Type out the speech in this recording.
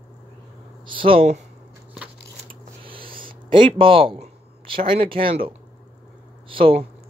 So, 8 Ball, China Candle. So,